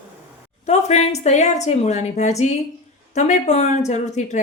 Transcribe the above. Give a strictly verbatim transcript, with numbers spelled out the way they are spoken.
તો ફ્રેન્ડ્સ, તૈયાર છે મૂળાની ભાજી. તમે પણ જરૂરથી ટ્રાય.